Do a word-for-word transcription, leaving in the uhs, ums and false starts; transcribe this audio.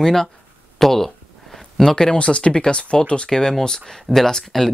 Ilumina todo. No queremos las típicas fotos que vemos de las,